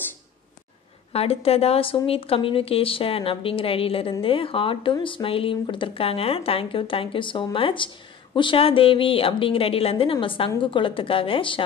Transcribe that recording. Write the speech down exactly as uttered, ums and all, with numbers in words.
அடுத்ததாக சுமித் கம்யூனிகேஷன் அப்படிங்கிற ஐடியிலேருந்து ஹார்ட்டும் ஸ்மைலியும் கொடுத்துருக்காங்க. Thank you thank you so much. Usha Devi அப்படிங்கிற ஐடியிலேருந்து நம்ம சங்கு குளத்துக்காக.